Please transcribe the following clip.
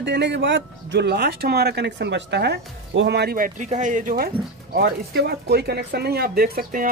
देने के बाद जो लास्ट हमारा कनेक्शन बचता है वो हमारी बैटरी का है, ये जो है, और इसके बाद कोई कनेक्शन नहीं। आप देख सकते हैं।